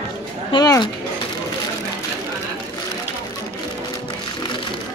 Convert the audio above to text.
Hold on.